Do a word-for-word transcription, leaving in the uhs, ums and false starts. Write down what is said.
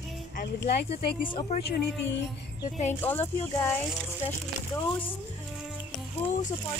I would like to take this opportunity to thank all of you guys, especially those who support.